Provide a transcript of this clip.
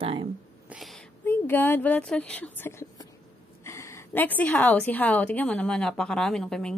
Time. Oh my God, wala talaga siyang salamin. Next, si Hao. Si Hao. Tingnan mo naman, napakarami ng kaming.